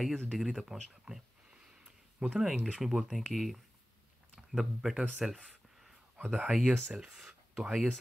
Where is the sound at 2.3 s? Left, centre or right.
Centre.